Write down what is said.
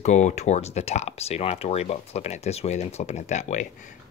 Go towards the top, so you don't have to worry about flipping it this way, then flipping it that way.